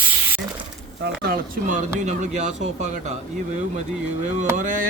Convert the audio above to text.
തിളച്ച് മറിഞ്ഞു. നമ്മൾ ഗ്യാസ് ഓഫ് ആക്കട്ടാ. ഈ വേവ് മതി. ഈ വേവ് ഓവറായ.